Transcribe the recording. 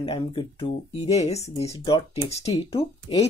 I'm going to erase this .txt to